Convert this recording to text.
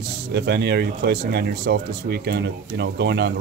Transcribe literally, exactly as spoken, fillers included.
If any, are you placing on yourself this weekend, you know, going on the